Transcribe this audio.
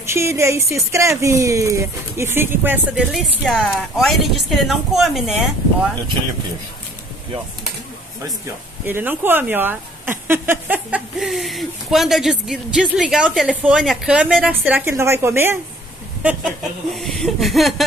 Compartilha e se inscreve. E fique com essa delícia. Ó, ele diz que ele não come, né? Ó. Eu tirei o queijo. Aqui, ó. Só isso aqui, ó. Ele não come, ó. Quando eu desligar o telefone, a câmera, será que ele não vai comer? Com certeza não.